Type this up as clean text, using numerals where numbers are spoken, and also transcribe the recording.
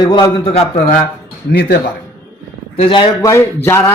এগুলাও কিন্তু আপনারা নিতে পারেন। তো যাই হোক ভাই, যারা